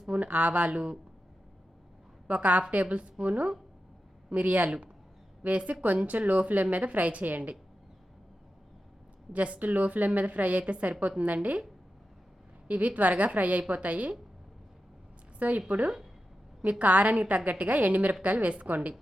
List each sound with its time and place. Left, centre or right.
0.1 s speech: right
2.2 s a woman's voice: right
9.3 s a woman's voice: right
12.6 s a woman's voice: right
15.4 s speech: right
16.6 s a woman's voice: right